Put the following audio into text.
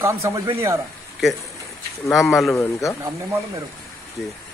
काम समझ में नहीं आ रहा। के नाम मालूम है उनका? नाम नहीं मालूम मेरे को। जी।